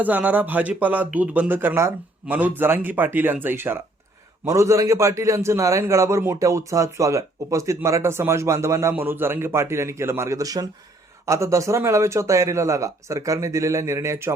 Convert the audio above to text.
जाणारा भाजीपाला, दूध बंद करणार, मनोज जरांगे पाटील यांचा इशारा. मनोज जरांगे पाटील यांचं नारायणगडावर मोठ्या उत्साहात स्वागत. उपस्थित मराठा समाज बांधवांना मनोज जरांगे पाटील यांनी केलं मार्गदर्शन. आता दसरा मेळाव्याच्या तयारीला लागा. सरकारने दिलेल्या निर्णयाच्या.